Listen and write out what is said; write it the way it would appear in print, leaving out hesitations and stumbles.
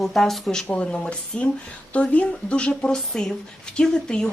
Полтавської школи номер 7, то він дуже просив втілити його.